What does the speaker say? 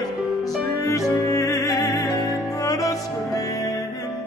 Sie singen es.